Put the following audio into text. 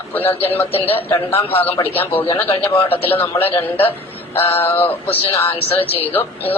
പുനർജന്മത്തിന്റെ രണ്ടാം ഭാഗം പഠിക്കാൻ പോവുകയാണ്. കഴിഞ്ഞ പാഠത്തിൽ നമ്മൾ രണ്ട് ക്വസ്റ്റ്യൻ ആൻസർ ചെയ്തു. ഇന്ന്.